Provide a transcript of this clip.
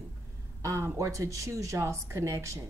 Or to choose y'all's connection.